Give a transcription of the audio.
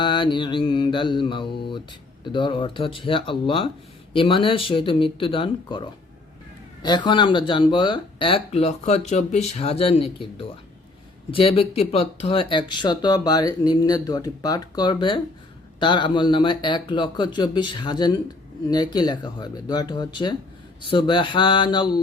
ইনদাল মাউত। তো দোয়ার অর্থ হচ্ছে, হে আল্লাহ, ইমানের সহিত মৃত্যুদান করো। এখন আমরা জানব 1,24,000 নেকির দোয়া। যে ব্যক্তি প্রত্যহ 100 বার নিম্নের দোয়াটি পাঠ করবে, তার আমলনামায় 1,24,000 নেকি লেখা হবে। দোয়াটা হচ্ছে সুবহানাল্লাহ।